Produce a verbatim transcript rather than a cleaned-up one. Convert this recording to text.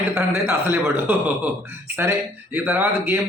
తనదైతే అసలు ఇవ్వడు. సరే, ఈ తర్వాత గేమ్.